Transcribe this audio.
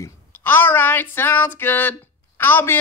All right, sounds good. I'll be